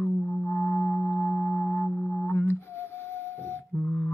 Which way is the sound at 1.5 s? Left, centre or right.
Left.